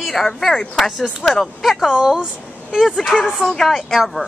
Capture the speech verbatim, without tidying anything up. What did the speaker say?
Meet our very precious little Pickles. He is the cutest little guy ever.